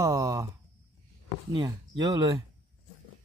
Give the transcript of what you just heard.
เนี่ยเยอะเลย